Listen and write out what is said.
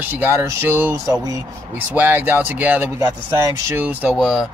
She got her shoes, so we swagged out together. We got the same shoes, so